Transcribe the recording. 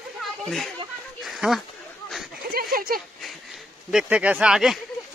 हाँ? देखते कैसे आगे।